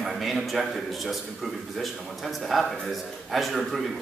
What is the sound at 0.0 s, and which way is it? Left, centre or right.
A man's voice, centre.